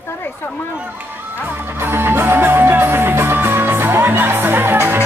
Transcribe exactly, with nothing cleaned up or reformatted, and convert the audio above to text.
Tarik, sok mau.